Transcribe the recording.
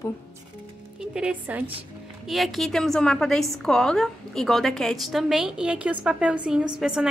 Que interessante. E aqui temos o mapa da escola, igual da Cat também. E aqui os papelzinhos personalizados.